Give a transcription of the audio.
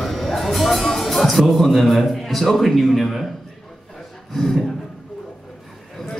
Het volgende nummer is ook een nieuw nummer.